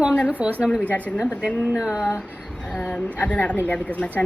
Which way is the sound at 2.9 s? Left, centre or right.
Left.